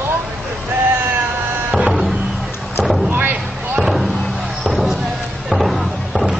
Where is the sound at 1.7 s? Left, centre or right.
Centre.